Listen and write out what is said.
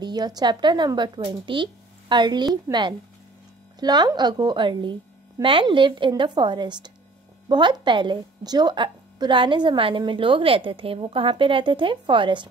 Your chapter number 20, Early Man. Long ago early man lived in the forest. बहुत पहले जो पुराने ज़माने में लोग रहते थे वो कहाँ पे रहते थे? फॉरेस्ट।